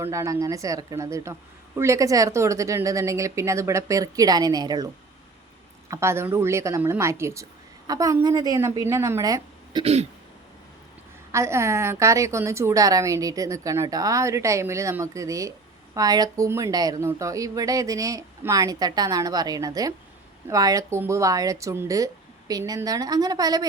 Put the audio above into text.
അതുകൊണ്ടാണ് അങ്ങനെ ചേർക്കണത് കേട്ടോ. ഉള്ളിയൊക്കെ ചേർത്ത് കൊടുത്തിട്ടുണ്ടെന്നുണ്ടെങ്കിൽ പിന്നെ അത് ഇവിടെ പെറുക്കിയിടാനേ നേരമുള്ളൂ. അപ്പോൾ അതുകൊണ്ട് ഉള്ളിയൊക്കെ നമ്മൾ മാറ്റി വെച്ചു. അപ്പോൾ അങ്ങനെ ചെയ്യുന്ന പിന്നെ നമ്മുടെ കറിയൊക്കെ ഒന്ന് ചൂടാറാൻ വേണ്ടിയിട്ട് നിൽക്കണം കേട്ടോ. ആ ഒരു ടൈമിൽ നമുക്കിത് വാഴക്കൂമ്പ് ഉണ്ടായിരുന്നു കേട്ടോ. ഇവിടെ ഇതിന് മാണിത്തട്ട എന്നാണ് പറയണത്. വാഴക്കൂമ്പ്, വാഴച്ചുണ്ട്, പിന്നെന്താണ് അങ്ങനെ പല.